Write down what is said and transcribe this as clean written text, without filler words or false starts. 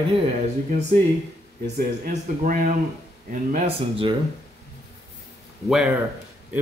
Here, as you can see, it says Instagram and Messenger, where